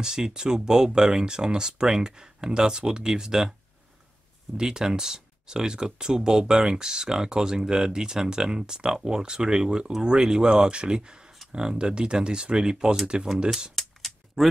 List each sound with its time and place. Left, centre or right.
0.0 s speech: centre
4.6 s speech: centre
13.7 s a sound: centre